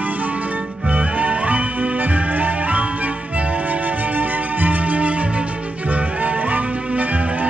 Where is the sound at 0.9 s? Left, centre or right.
Right.